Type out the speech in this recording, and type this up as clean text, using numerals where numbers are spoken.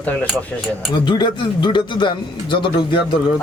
তাহলে সব শেষ হয়ে যাবে। না, দুইটাতে দেন যতটুকু দেওয়ার দরকার।